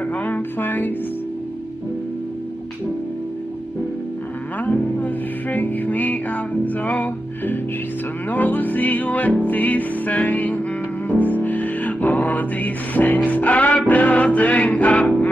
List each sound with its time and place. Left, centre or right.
0.2 s music: left
4.6 s music: left